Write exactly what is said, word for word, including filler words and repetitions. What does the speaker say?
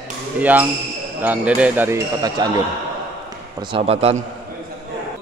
Iyang dan Dede dari Kota Cianjur. Persahabatan.